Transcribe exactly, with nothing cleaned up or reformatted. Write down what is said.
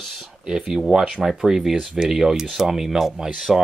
If you watched my previous video, you saw me melt my solder.